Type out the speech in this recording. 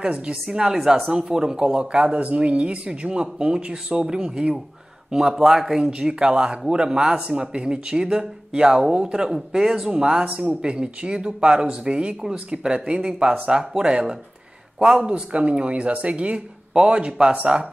Placas de sinalização foram colocadas no início de uma ponte sobre um rio. Uma placa indica a largura máxima permitida e a outra o peso máximo permitido para os veículos que pretendem passar por ela. Qual dos caminhões a seguir pode passar?